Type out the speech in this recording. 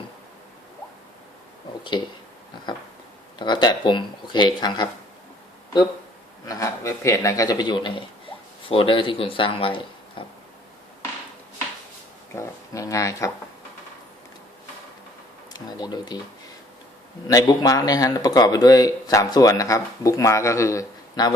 โอเคนะครับ แล้วก็แตะปุ่มโอเคอีกครั้งครับ ปึ๊บนะฮะเว็บเพจนั้นก็จะไปอยู่ในโฟลเดอร์ที่คุณสร้างไว้ครับ ก็ง่ายๆครับ เดี๋ยวดูที ใน bookmark เนี่ยฮะประกอบไปด้วย 3 ส่วนนะครับ bookmark ก็คือหน้า